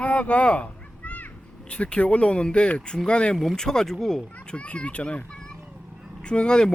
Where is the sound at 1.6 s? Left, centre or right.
Left.